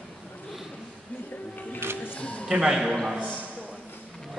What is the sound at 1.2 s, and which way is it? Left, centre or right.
Music, left.